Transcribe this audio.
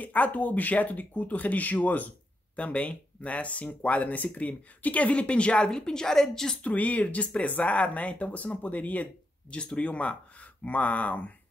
Ato objeto de culto religioso também, né, se enquadra nesse crime. O que que é vilipendiar? Vilipendiar é destruir, desprezar, né? Então você não poderia destruir uma